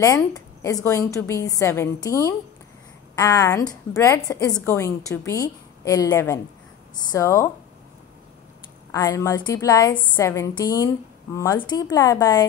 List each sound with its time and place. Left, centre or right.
0.0 s a woman's voice: centre
8.9 s a woman's voice: centre